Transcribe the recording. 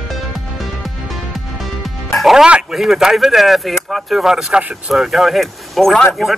All right, we're here with David for part two of our discussion. So go ahead. What were we talking about?